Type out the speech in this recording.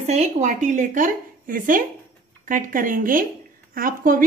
ऐसे एक वाटी लेकर ऐसे कट करेंगे। आपको भी।